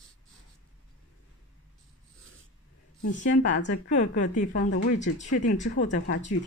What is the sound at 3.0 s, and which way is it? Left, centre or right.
A woman's voice, left.